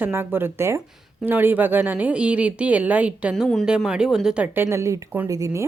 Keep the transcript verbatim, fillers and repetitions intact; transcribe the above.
ಚೆನ್ನಾಗಿ ಬರುತ್ತೆ. ನೋಡಿ, ಇವಾಗ ನಾನು ಈ ರೀತಿ ಎಲ್ಲ ಹಿಟ್ಟನ್ನು ಉಂಡೆ ಮಾಡಿ ಒಂದು ತಟ್ಟೆನಲ್ಲಿ ಇಟ್ಕೊಂಡಿದ್ದೀನಿ.